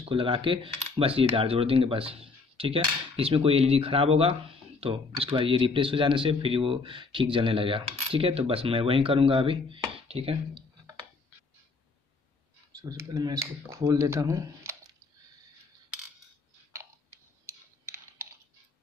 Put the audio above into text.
इसको लगा के बस ये तार जोड़ देंगे बस, ठीक है। इसमें कोई एलईडी ख़राब होगा तो उसके बाद ये रिप्लेस हो जाने से फिर वो ठीक जलने लगेगा, ठीक है। तो बस मैं वही करूँगा अभी, ठीक है। सबसे पहले मैं इसको खोल देता हूँ।